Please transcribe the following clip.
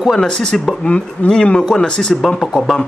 Nyinyi mmekuwa na sisi bampa kwa bampa.